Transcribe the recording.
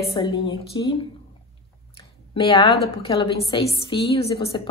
Essa linha aqui, meada, porque ela vem 6 fios e você